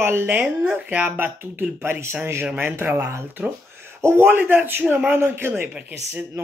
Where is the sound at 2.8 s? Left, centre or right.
Right.